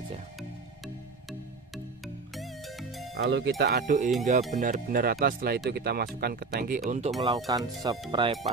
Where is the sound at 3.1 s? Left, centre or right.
Right.